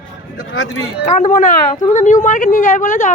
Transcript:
কাঁদবি। কাঁদবো না, তুমি তো নিউ মার্কেট নিয়ে যাবে বলে।